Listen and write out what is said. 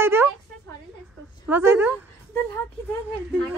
लजाइदेऊ।